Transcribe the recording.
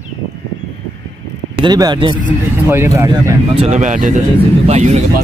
इधर ही बैठ जाए। इधर बैठ जाते हैं। चलो बैठ जाते। भाई।